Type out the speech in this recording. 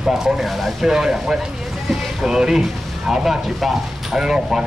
100块尔来，最后两位，蛤蜊、蛤蟆100，还有拢还。